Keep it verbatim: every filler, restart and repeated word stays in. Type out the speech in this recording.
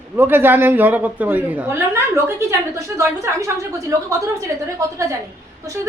লোকে জানে আমি ঝগড়া করতে পারি কিনা। বললাম না, লোকে কি জানবে? তোর সাথে দশ বছর আমি সংসার করছি, লোকে কতটা চেনে, তোরে কতটা জানে? তোর সাথে।